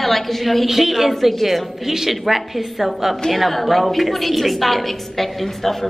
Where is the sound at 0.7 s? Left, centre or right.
Centre.